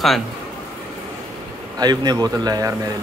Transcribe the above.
खान आयुब ने बोतल लाया यार मेरे।